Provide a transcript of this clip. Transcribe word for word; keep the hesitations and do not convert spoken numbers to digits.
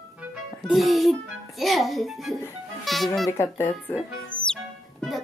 いっちゃう。自分で買ったやつ。